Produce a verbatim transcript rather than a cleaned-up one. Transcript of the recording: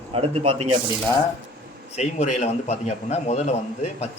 அடுத்து பார்த்தீங்க அப்படின்னா செய்முறையில் வந்து பார்த்தீங்க அப்படின்னா முதல்ல வந்து பச்சை.